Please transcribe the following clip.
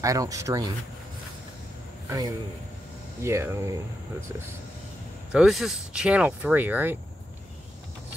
I don't stream. I mean, yeah, I mean, what is this? So this is channel 3, right?